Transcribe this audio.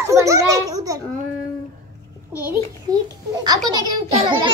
बन रहा है। उधर। आपको देखने में क्या लग रहा है?